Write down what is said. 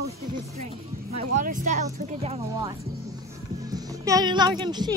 Most of his strength. My water style took it down a lot. Now you're not gonna see.